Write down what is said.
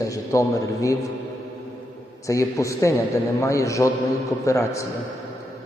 Житомир, Львів. Це є пустиня, де немає жодної кооперації.